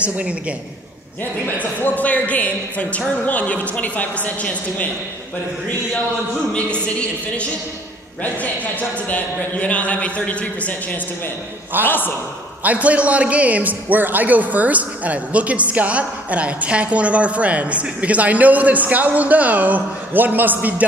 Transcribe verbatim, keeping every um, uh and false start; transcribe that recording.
Of winning the game. Yeah, think about it. It's a four-player game. From turn one, you have a twenty-five percent chance to win. But if green, yellow, and blue make a city and finish it, red can't catch up to that. You now have a thirty-three percent chance to win. Awesome. I've played a lot of games where I go first and I look at Scott and I attack one of our friends because I know that Scott will know what must be done.